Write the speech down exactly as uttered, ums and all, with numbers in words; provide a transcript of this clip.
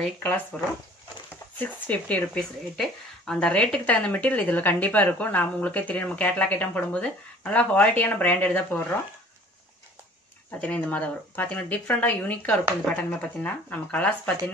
Eight colours வரும். Six fifty rupees rate. அந்த ரேட்டுக்கு தகுந்த மெட்டீரியல் இதில் கண்டிப்பாக இருக்கும். நான் உங்களுக்கே தெரியும், நம்ம கேட்லாக் ஐட்டம் போடும்போது நல்லா குவாலிட்டியான பிராண்டட் தான் போடுறோம். பார்த்தீங்கன்னா இந்த மாதிரி வரும். பார்த்தீங்கன்னா டிஃப்ரெண்ட்டாக யூனிக்காக இருக்கும் இந்த பேட்டர்னுமே. பார்த்தீங்கன்னா நம்ம கலர்ஸ் பார்த்தீங்கன்னா.